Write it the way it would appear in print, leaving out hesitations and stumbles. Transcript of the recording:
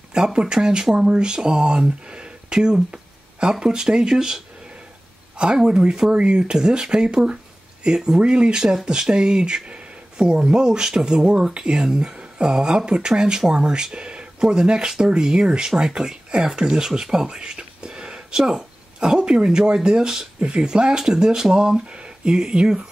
Output transformers on tube output stages, I would refer you to this paper. It really set the stage for most of the work in output transformers for the next 30 years, frankly, after this was published. So, I hope you enjoyed this. If you've lasted this long, you